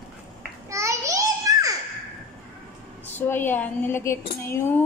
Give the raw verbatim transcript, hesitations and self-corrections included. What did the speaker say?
So, ayan, nilagay ko na yung